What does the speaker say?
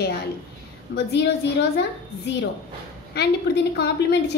చేయాలి. 0 0 0. అండ్ ఇప్పుడు దీన్ని కాంప్లిమెంట్.